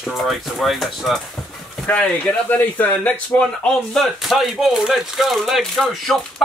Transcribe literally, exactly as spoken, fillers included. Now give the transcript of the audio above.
Straight away, let's uh, okay, get up then, Ethan. Next one on the table. Let's go, Lego shop.